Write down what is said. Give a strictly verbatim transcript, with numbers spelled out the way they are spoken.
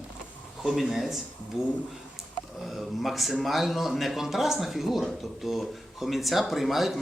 Хомінець був е, максимально неконтрастна фігура, тобто Хомінця приймають.